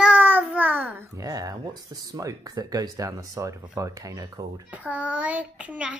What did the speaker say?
Lava. Yeah, and what's the smoke that goes down the side of a volcano called? Volcano.